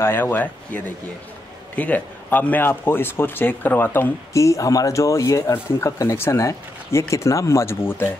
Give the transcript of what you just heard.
आया हुआ है, ये देखिए, ठीक है। अब मैं आपको इसको चेक करवाता हूँ कि हमारा जो ये अर्थिंग का कनेक्शन है ये कितना मजबूत है।